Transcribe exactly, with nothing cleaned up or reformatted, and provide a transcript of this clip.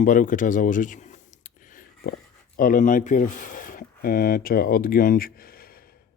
Baryłkę trzeba założyć, ale najpierw e, trzeba odgiąć.